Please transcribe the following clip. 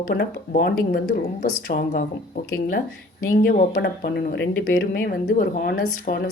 Open up bonding வந்து ரொம்ப strong ஆகும். ஓகேங்களா? நீங்கள் ஓப்பன் அப் பண்ணணும். ரெண்டு பேருமே வந்து ஒரு ஹானஸ்ட்.